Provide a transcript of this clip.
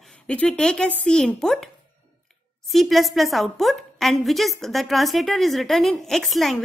which we take as C input, C++ output, and which is the translator is written in X language.